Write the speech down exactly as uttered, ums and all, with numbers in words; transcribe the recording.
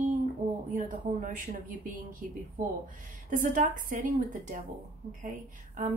Or, you know, the whole notion of you being here before. There's a dark setting with the devil, okay? Um,